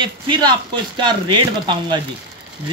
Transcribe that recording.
फिर आपको इसका रेट बताऊंगा जी।